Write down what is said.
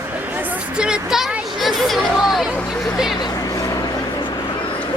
Розцвітай же слово.